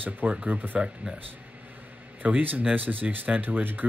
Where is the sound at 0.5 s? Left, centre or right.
Right.